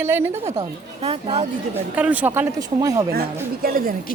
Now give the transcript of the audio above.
এনে দেবো তাহলে? হ্যাঁ, তাও দিতে পারি। কারণ সকালে তো সময় হবে না। হ্যাঁ, বিকালে দেন।